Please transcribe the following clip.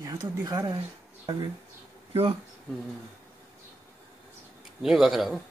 यहाँ तो दिखा रहा है। क्यों? नहीं हुआ खराब।